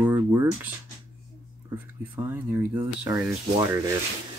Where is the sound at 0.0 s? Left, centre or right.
Centre.